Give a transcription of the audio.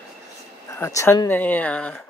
다 찼네.